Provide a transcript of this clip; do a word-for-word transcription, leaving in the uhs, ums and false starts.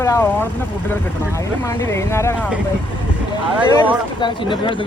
ആ ഓണത്തിന്റെ ഫുഡുകൾ കിട്ടണം. അതിന് വേണ്ടി വൈകുന്നേരം. ചിന്നപ്പ.